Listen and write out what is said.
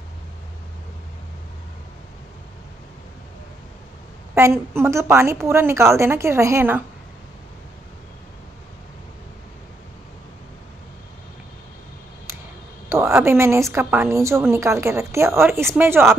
Pan मतलब पानी पूरा निकाल देना कि रहे ना। तो अभी मैंने इसका पानी जो निकाल के रख दिया। और इसमें जो आप।